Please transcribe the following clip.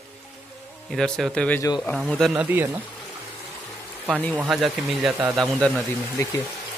इधर से होते हुए जो दामोदर नदी है ना, पानी वहाँ जाके मिल जाता है दामोदर नदी में। देखिए।